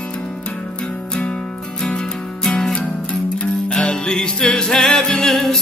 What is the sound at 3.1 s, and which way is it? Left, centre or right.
Music, left.